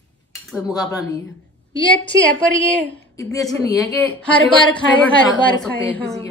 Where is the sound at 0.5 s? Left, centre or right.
Centre.